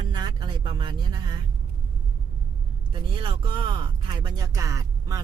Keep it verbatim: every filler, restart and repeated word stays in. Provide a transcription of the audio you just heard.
นัทอะไรประมาณเนี้ยนะคะ ตอนนี้เราก็ถ่ายบรรยากาศมา